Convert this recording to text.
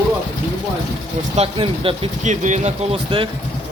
Ось так ним, бля, підкидує на холостих.